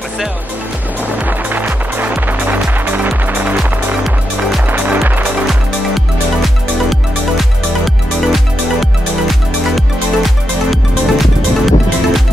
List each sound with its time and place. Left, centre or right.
1.5 s music: right
3.5 s music: centre
4.6 s music: right
6.4 s music: centre